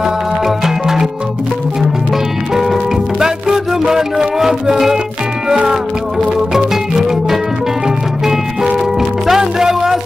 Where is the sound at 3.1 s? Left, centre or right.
Centre.